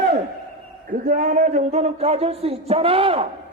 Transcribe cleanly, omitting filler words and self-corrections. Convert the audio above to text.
그거 하나 정도는 까줄 수 있잖아.